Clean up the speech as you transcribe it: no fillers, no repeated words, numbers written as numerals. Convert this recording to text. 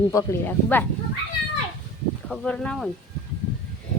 હું પકડી રાખું બા, ખબર ના હોય.